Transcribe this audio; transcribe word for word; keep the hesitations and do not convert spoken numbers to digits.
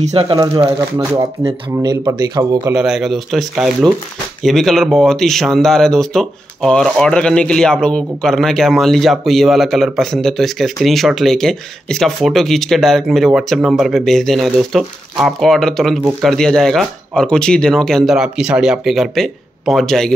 तीसरा कलर जो आएगा अपना, जो आपने थंबनेल पर देखा वो कलर आएगा दोस्तों स्काई ब्लू। ये भी कलर बहुत ही शानदार है दोस्तों। और ऑर्डर करने के लिए आप लोगों को करना क्या है, मान लीजिए आपको ये वाला कलर पसंद है तो इसका स्क्रीनशॉट लेके इसका फ़ोटो खींच के डायरेक्ट मेरे व्हाट्सएप नंबर पे भेज देना है दोस्तों। आपका ऑर्डर तुरंत बुक कर दिया जाएगा और कुछ ही दिनों के अंदर आपकी साड़ी आपके घर पे पहुंच जाएगी।